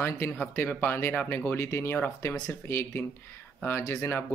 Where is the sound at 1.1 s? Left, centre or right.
Left.